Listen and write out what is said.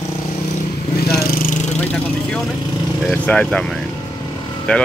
Ahorita en perfectas condiciones. Exactamente.